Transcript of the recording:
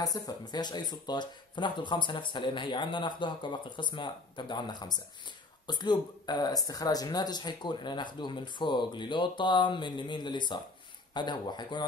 صفر، ما فيهاش أي 16، فناخذ الخمسة نفسها لأن هي عندنا ناخذها كباقي القسمة تبدأ عندنا 5. أسلوب استخراج الناتج حيكون إن ناخذوه من فوق للوطة، من اليمين لليسار. هذا هو حيكون.